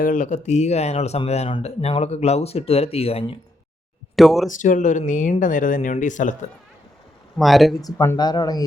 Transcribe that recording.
കളിലൊക്കെ തീ കായാനുള്ള സംവിധാനമുണ്ട്. ഞങ്ങളൊക്കെ ഗ്ലൗസ് ഇട്ട് വരെ തീ കാഞ്ഞു. ടൂറിസ്റ്റുകളുടെ ഒരു നീണ്ട നിര തന്നെയുണ്ട് ഈ സ്ഥലത്ത്. മരവിച്ച് പണ്ടാരം അടങ്ങി.